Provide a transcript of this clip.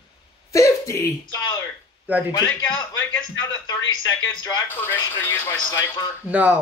50? Tyler, Do I do when it gets down to 30 seconds, do I have permission to use my sniper? No.